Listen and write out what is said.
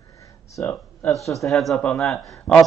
So that's just a heads up on that.